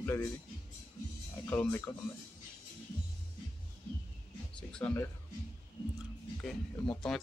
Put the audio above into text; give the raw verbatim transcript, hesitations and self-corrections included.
లేదు ఇది ఎక్కడ ఉంది, ఇక్కడ ఉంది six hundred. Okay, ఇది మొత్తం అయితే.